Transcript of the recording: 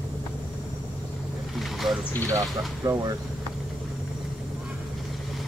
And people got to feed off that flowers.